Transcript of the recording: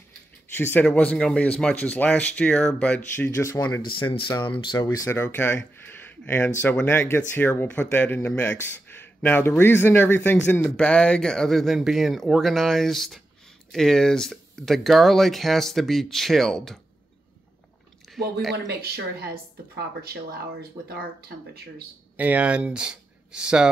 She said it wasn't going to be as much as last year, but she just wanted to send some, so we said okay. And so when that gets here, we'll put that in the mix. Now, the reason everything's in the bag, other than being organized, is the garlic has to be chilled. Well, we want to make sure it has the proper chill hours with our temperatures. And so